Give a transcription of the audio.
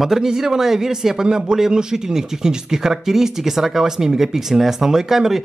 Модернизированная версия, помимо более внушительных технических характеристик и 48-мегапиксельной основной камеры,